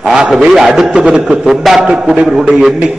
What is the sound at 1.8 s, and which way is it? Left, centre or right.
Speech, centre.